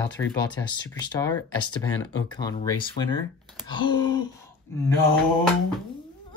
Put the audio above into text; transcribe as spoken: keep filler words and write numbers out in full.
Valtteri Bottas superstar, Esteban Ocon race winner. Oh, no.